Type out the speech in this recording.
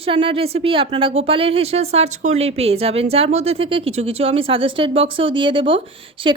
রান্নার রেসিপি আপনারা গোপালের হেসেল সার্চ করলেই পেয়ে যাবেন, যার মধ্যে থেকে কিছু কিছু আমি সাজেস্টেড বক্সেও দিয়ে দেবো।